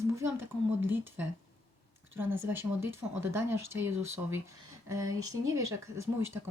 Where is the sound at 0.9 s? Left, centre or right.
Centre.